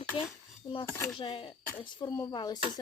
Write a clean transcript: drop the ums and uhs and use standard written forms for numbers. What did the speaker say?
У нас вже сформувалися.